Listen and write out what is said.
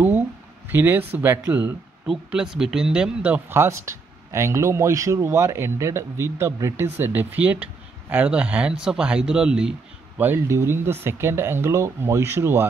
Two fierce battles took place between them. The first Anglo-Mysore War ended with the British defeat at the hands of Hyder Ali, while during the second Anglo-Mysore War,